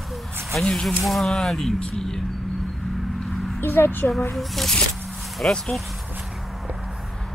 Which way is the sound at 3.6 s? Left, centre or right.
Left.